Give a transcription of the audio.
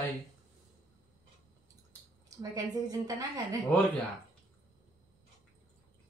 Vacancy की चिंता ना कर रहे। और क्या।